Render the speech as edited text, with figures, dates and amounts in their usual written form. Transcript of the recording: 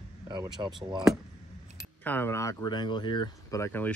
which helps a lot. Kind of an awkward angle here, but I can at least